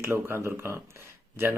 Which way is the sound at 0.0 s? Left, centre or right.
Right.